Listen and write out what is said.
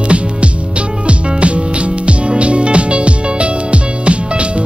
(no speech)